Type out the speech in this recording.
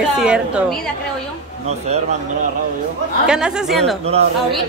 Es cierto. Comida, creo yo. No sé, hermano, no lo he agarrado yo. ¿Qué andas haciendo? No lo he agarrado.